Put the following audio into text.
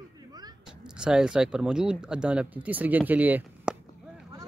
साहिल strike पर मौजूद, अदनान अपनी तीसरी गेंद के लिए।